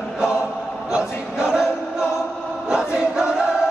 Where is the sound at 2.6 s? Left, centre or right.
Centre.